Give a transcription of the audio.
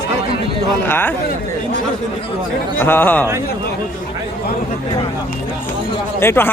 হ্যাঁ হ্যাঁ, একটু।